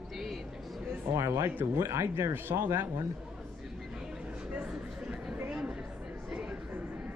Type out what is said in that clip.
Indeed. Oh, I like the. I never saw that one. This is the famous.